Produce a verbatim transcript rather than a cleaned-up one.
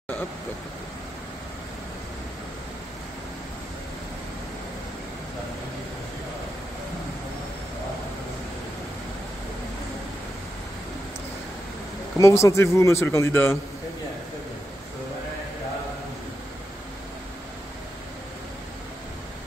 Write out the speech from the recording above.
Hop, hop, hop. Comment vous sentez-vous, monsieur le candidat? Très bien, très bien. Serein, calme.